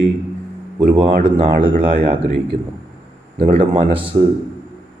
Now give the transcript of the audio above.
ഒരുപാട് നാളുകളായി ആഗ്രഹിക്കുന്നു. നിങ്ങളുടെ മനസ്സ്.